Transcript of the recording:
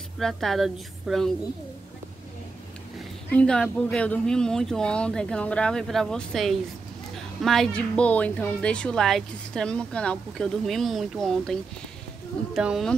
Pratada de frango. Então é porque eu dormi muito ontem que eu não gravei pra vocês. Mas de boa, então deixa o like, se inscreve no canal, porque eu dormi muito ontem. Então não.